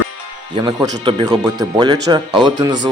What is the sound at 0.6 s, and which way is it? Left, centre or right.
Speech, centre.